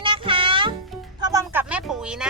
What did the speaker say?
นะคะพ่อบอมกับแม่ปุ๋ยนะ